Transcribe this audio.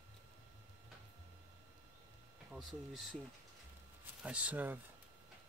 Also, you see, I serve.